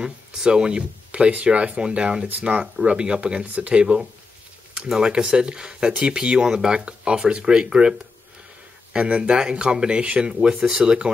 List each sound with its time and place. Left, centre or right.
0.0 s speech: centre
1.8 s speech: right
3.4 s speech: right
3.7 s speech: right
8.9 s speech: right
10.5 s speech: centre